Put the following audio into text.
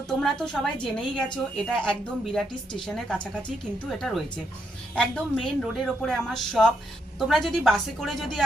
তোমরা তো সবাই জেনেই গেছো, এটা একদম বিরাটি স্টেশনের কাছাকাছি কিন্তু এটা রয়েছে, একদম মেন রোডের ওপরে আমার শপ। তোমরা যদি বাসে করে যদি